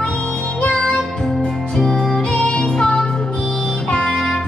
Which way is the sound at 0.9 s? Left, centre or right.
Centre.